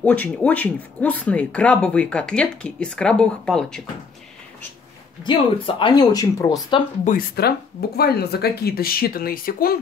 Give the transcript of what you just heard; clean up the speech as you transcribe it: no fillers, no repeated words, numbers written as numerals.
Очень-очень вкусные крабовые котлетки из крабовых палочек. Делаются они очень просто, быстро, буквально за какие-то считанные секунды.